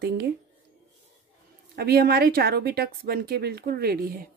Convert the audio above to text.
देंगे। अभी हमारे चारों भी टक्स बनके बिल्कुल रेडी है।